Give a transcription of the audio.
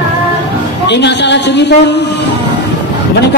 Ingkang salajengipun menika.